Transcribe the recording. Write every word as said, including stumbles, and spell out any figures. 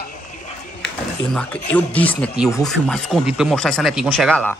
Eu, não, eu disse, Netinho, eu vou filmar escondido pra eu mostrar essa Netinha quando chegar lá.